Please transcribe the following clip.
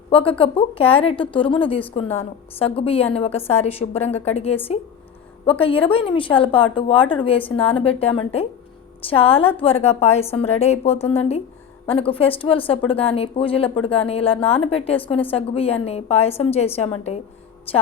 ఒక cup carrot తురుమును తీసుకున్నాను. సగ్గుబియ్యాన్ని ఒకసారి శుభ్రంగా కడిగేసి ఒక 20 నిమిషాల పాటు వాటర్ వేసి నానబెట్టామంటే చాలా త్వరగా పాయసం రెడీ అయిపోతుందండి. మనకు ఫెస్టివల్స్ అప్పుడు కానీ పూజలప్పుడు కానీ ఇలా నానబెట్టేసుకునే సగ్గుబియ్యాన్ని పాయసం చేసామంటే.